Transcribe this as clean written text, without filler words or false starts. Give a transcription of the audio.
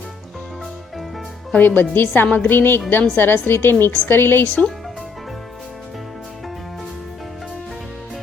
હવે બધી સામગ્રીને એકદમ સરસ રીતે મિક્સ કરી લઈશું.